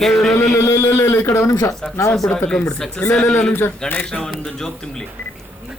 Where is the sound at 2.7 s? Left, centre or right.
Centre.